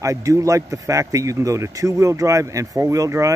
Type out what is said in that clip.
I do like the fact that you can go to two-wheel drive and four-wheel drive.